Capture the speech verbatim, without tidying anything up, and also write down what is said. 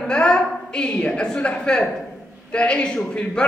المائية. السلحفاة تعيش في البر.